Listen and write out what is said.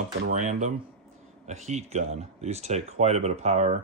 Something random, a heat gun. These take quite a bit of power.